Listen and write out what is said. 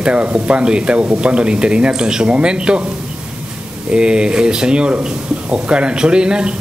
Estaba ocupando y estaba ocupando el interinato en su momento, el señor Oscar Anchorena.